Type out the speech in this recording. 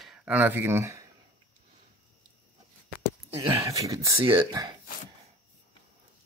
I don't know if you can see it.